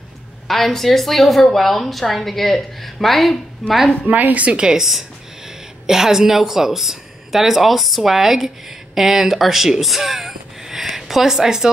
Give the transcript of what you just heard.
I'm seriously overwhelmed trying to get my suitcase. It has no clothes. That is all swag and our shoes. Plus, I still